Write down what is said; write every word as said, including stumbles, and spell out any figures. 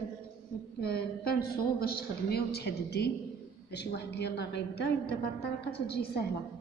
ال pinceau باش تخدمي وتحددي، باش الواحد اللي يلاه غيبدا يبدا بهاد الطريقة تجي سهلة.